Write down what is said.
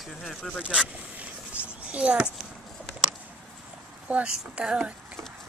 Here, put it back down. Yes. What's that?